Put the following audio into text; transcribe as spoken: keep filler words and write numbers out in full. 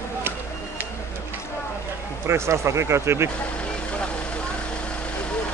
Cu presa asta cred că ar trebui.